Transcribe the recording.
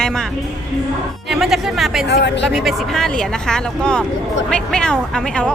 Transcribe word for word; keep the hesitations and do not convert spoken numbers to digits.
ง่ายมาก เนี่ยมันจะขึ้นมาเป็นสิบเรามีเป็น สิบห้า เหรียญนะคะ แล้วก็ไม่ไม่เอาเอาไม่เอา。